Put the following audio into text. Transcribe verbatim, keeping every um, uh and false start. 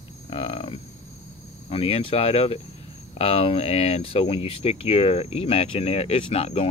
Um, on the inside of it. Um, and so when you stick your E-match in there, it's not going.